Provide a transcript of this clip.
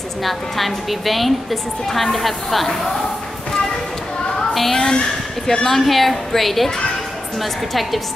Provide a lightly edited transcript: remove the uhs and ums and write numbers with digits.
This is not the time to be vain. This is the time to have fun. And if you have long hair, braid it. It's the most protective